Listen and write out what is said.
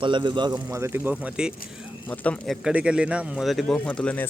పళ్ళ విభాగం మొదటి బహుమతి. మొత్తం ఎక్కడికి వెళ్ళినా మొదటి బహుమతులనే.